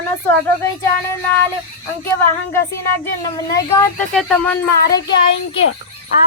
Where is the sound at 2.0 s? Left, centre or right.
Centre.